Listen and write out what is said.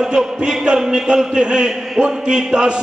जो पीकर निकलते हैं उनकी।